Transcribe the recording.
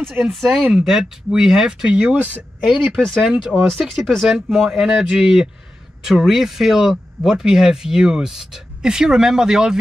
It's insane that we have to use 80% or 60% more energy to refill what we have used. If you remember the old